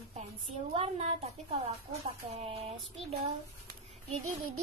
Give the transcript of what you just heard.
Pensil warna, tapi kalau aku pakai spidol. Jadi Didi